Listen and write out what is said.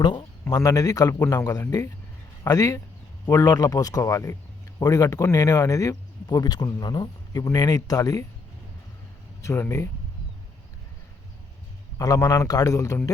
ఇప్పుడు మందు అనేది కలుపుకున్నాం కదండి, అది ఒళ్ళోట్ల పోసుకోవాలి. ఒడి కట్టుకొని నేనే అనేది పోపించుకుంటున్నాను. ఇప్పుడు నేనే ఇత్తాలి చూడండి. అలా మా నాన్న కాడి తోలుతుంటే.